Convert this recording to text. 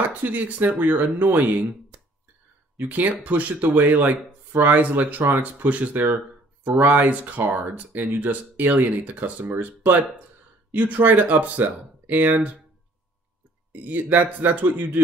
Not to the extent where you're annoying. You can't push it the way like Fry's Electronics pushes their Fry's cards and you just alienate the customers, but you try to upsell, and that's what you do.